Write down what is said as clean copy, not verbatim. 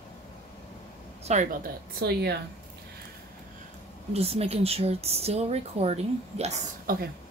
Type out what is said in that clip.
Sorry about that. So yeah, I'm just making sure it's still recording. Yes. Okay.